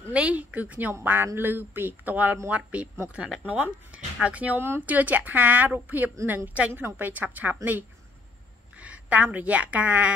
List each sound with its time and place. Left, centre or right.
0.1 s speech: right
1.2 s speech: right
4.6 s speech: right
7.1 s a woman's voice: right